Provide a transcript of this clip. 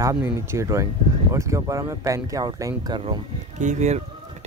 नहीं होनी चाहिए ड्राइंग। और उसके ऊपर मैं पेन की आउटलाइन कर रहा हूँ कि फिर।